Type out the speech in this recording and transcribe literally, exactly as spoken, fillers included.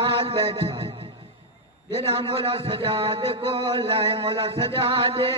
बैठा। जड़ा मौला सजाद कोल आए, मौला सजाद।